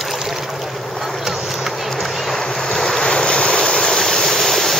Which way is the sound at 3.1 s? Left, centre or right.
Left.